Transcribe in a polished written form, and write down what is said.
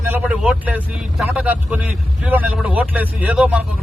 నిలబడి ఓట్లేసి చెమట కార్చుకుని క్యూలో నిలబడి ఓట్లేసి ఏదో మనకు ఒక